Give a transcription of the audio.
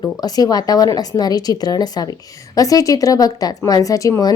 असे वातावरण असणारे चित्र नसावे. असे चित्र बघताच माणसाचे मन.